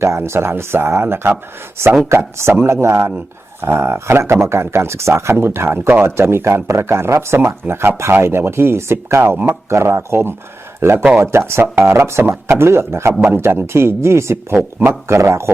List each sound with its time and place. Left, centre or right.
0.0 s speech: right